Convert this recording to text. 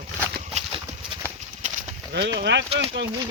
હવે વાત કર.